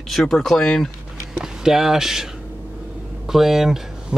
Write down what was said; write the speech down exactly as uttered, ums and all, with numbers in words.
Super clean. Dash, clean.